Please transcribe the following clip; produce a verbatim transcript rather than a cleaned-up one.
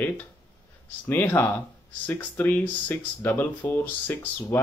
Eight. Sneha six three six double four six one.